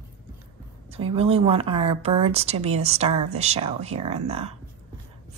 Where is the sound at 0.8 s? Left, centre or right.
Centre.